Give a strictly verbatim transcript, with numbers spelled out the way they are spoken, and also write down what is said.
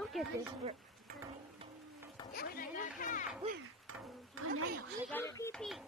Look at this. Wait, I got it. Where? I got it. P P.